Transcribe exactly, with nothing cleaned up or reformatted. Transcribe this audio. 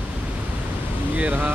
ये रहा।